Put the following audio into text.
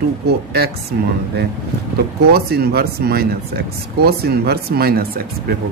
2 को x मान लें तो cos inverse minus x, cos inverse minus x पे हो।